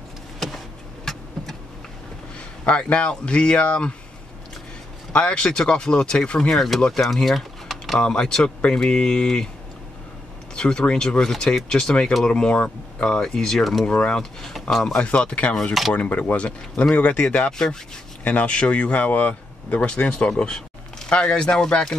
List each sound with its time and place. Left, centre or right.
1.0 s vehicle: centre
2.6 s speech: left
5.1 s speech: left
6.5 s speech: centre
7.2 s typing: centre
8.0 s speech: centre
10.5 s speech: left
14.5 s speech: centre
15.0 s speech: left
17.5 s speech: centre
18.2 s speech: left
19.9 s speech: left